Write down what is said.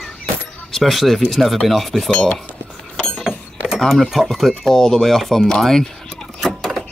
Especially if it's never been off before. I'm going to pop the clip all the way off on mine.